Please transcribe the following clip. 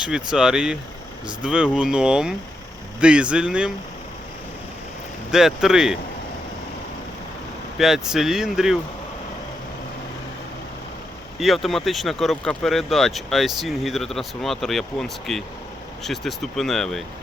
Швейцарії з двигуном дизельним D3, 5 циліндрів і автоматична коробка передач Aisin, гідротрансформатор японський шестиступеневий.